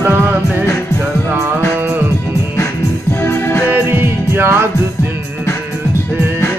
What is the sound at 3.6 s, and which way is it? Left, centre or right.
Music, right.